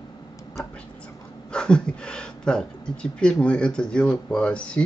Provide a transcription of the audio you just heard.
А, блин, забыл. Так, и теперь мы это дело по оси.